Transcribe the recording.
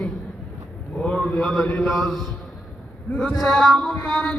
All the other leaders. Lutela mukene.